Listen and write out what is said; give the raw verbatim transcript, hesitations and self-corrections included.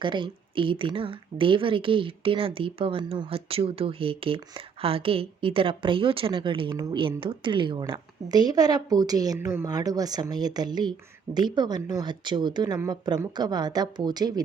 ಈ ದಿನ ದೇವರಿಗೆ ಹಿಟ್ಟಿನ ದೀಪವನ್ನು ಹಚ್ಚುವುದು ಹೇಗೆ, ಹಾಗೆ ಇದರ ಪ್ರಯೋಜನಗಳೇನು ಎಂದು ತಿಳಿಯೋಣ. ದೇವರ ಪೂಜೆಯನ್ನು ಮಾಡುವ ಸಮಯದಲ್ಲಿ ದೀಪವನ್ನು ಹಚ್ಚುವುದು ನಮ್ಮ ಪ್ರಮುಖವಾದ ಪೂಜೆ.